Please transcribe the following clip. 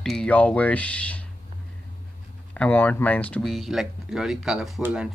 To your wish. I want mine to be like really colorful and